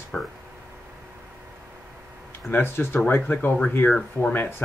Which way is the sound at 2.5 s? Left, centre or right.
Left.